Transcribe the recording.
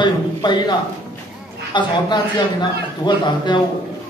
Pai hong pai in a, a sawtna ciangin a, a tu a tate uh